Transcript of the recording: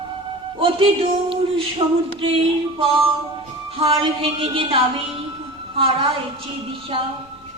অতি দূর সমুদ্রের পর হাল ভেঙে যে নাবিক হারাইছে দিশা।